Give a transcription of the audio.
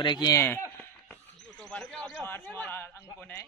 रखी हैं।